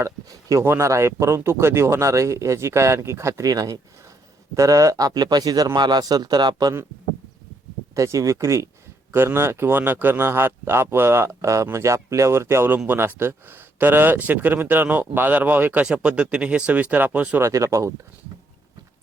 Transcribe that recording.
ही होणार आहे, परंतु कधी होणार आहे याची काय आणखी खात्री नाही. तर आपल्यापाशी जर माल असेल तर आपण त्याची विक्री करणं किंवा न करणं हा म्हणजे आपल्यावरती अवलंबून असतं. तर शेतकरी मित्रांनो, बाजारभाव हे कशा पद्धतीने हे सविस्तर आपण सुरुवातीला पाहूत.